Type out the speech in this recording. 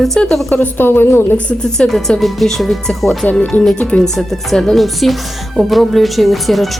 Інсектициди використовую. Ну, інсектициди — це більше від цих, це і не тільки інсектициди, ну всі оброблюючі оці речовини.